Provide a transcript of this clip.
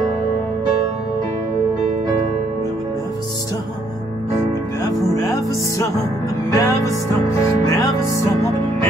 We will never stop, we never ever stop, never stop, never stop.